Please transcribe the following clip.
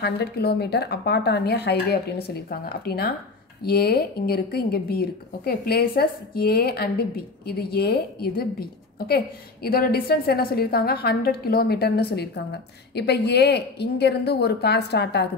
100 kilometre apart on a highway அப்படின்னு சொல்லியிருக்காங்க. அப்படின்னா ஏ இங்கே இருக்குது, இங்கே பி இருக்குது. Okay, places A and B. இது ஏ, இது பி. ஓகே, இதோட டிஸ்டன்ஸ் என்ன சொல்லியிருக்காங்க? 100 கிலோமீட்டர்னு சொல்லியிருக்காங்க. இப்போ ஏ இங்கேருந்து ஒரு கார் ஸ்டார்ட் ஆகுது.